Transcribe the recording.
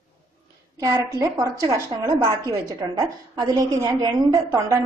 ക്യാരറ്റിലെ കുറച്ച് കഷ്ണങ്ങൾ ബാക്കി വെച്ചിട്ടുണ്ട്. അതിലേക്ക് ഞാൻ 2 തൊണ്ടൻ